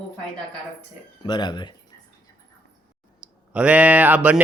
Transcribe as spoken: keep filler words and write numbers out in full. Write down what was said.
બહુ ફાયદાકારક છે. બરાબર. હવે આ બંને.